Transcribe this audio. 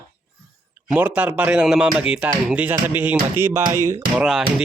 Mortar pa rin ang namamagitan. Hindi sasabihin matibay or hindi.